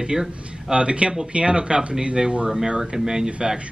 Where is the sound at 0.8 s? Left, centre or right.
Right.